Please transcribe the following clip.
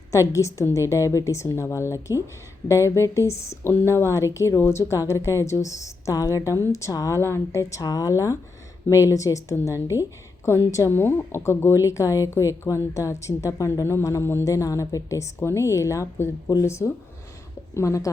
తగ్గిస్తుంది డయాబెటీస్ ఉన్న వాళ్ళకి. డయాబెటీస్ ఉన్న వారికి రోజు కాకరకాయ జ్యూస్ తాగటం చాలా అంటే చాలా మేలు చేస్తుందండి. కొంచెము ఒక గోలికాయకు ఎక్కువంత చింతపండును మనం ముందే నానబెట్టేసుకొని ఇలా పులుసు మనకు.